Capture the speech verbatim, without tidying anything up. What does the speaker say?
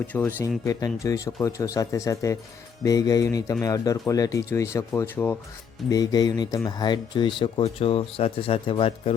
છો, સિંગ પેટર્ન જોઈ શકો છો. સાથે સાથે બે ગાયોની તમે અડર ક્વોલિટી જોઈ શકો છો, બે ગાયોની તમે હાઇટ જોઈ શકો છો. સાથે સાથે વાત કરું.